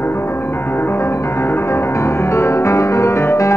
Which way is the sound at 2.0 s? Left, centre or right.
Left.